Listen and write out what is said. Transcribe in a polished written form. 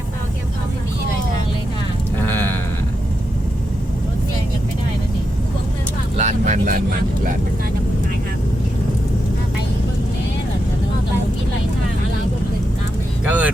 แคมเข้าไม่มีหลายทางเลยค่ะ รถแซงกันไม่ได้นะนี่ ลานมันลานมันอีกลานหนึ่ง ไปเบิ่งแน่หล่ะถนนกับมีหลายทางเลย ก็เอิ้น